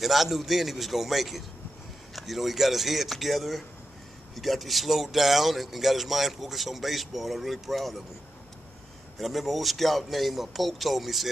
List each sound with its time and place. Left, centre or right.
0.0 s speech: centre
9.2 s speech: centre